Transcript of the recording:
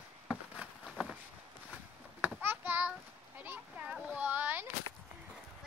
Let go. Ready? One.